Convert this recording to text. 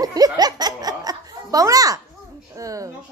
Poob na.